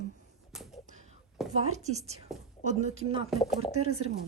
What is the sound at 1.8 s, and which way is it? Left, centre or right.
A woman's voice, right.